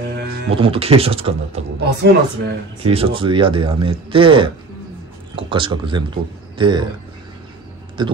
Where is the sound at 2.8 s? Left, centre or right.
Right.